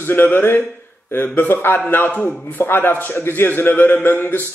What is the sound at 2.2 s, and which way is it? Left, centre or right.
A man's voice, left.